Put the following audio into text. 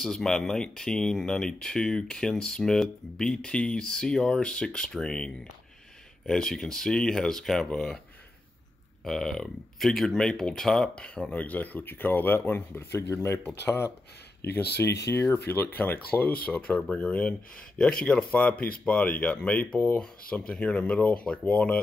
This is my 1992 Ken Smith BTCR 6-string. As you can see, has kind of a figured maple top. I don't know exactly what you call that one, but a figured maple top. You can see here, if you look kind of close, I'll try to bring her in. You actually got a 5-piece body. You got maple, something here in the middle, like walnut.